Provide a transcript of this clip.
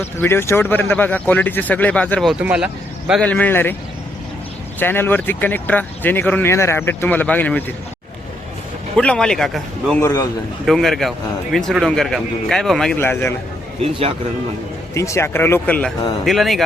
Video शेवटपर्यंत बघा. क्वालिटीचे सगळे बाजारभाव तुम्हाला बघायला मिळणार आहे. चॅनलवरती कनेक्ट राहा, जेणेकरून येणारे अपडेट तुम्हाला बघायला मिळतील. कुठला माल आहे काका? डोंगरगाव. डोंगरगाव. हा. विंचूर डोंगरगाव. काय भाव मागितला आज याला? 311. 311 लोकलला. हा. दिला नाही का?